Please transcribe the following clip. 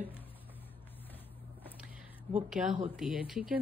वो क्या होती है, ठीक है।